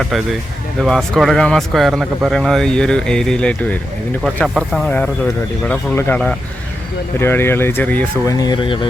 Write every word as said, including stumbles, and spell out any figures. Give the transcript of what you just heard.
കേട്ടോ ഇത് ഇത് Vasco da Gama square എന്നൊക്കെ പറയുന്നത് ഈ ഒരു ഏരിയയിലായിട്ട് വരും. ഇതിന്റെ കുറച്ച് അപ്പുറത്താണ് വേറൊരു പരിപാടി. ഇവിടെ ഫുള്ള് കട പരിപാടികൾ, ചെറിയ സുവനീറുകൾ.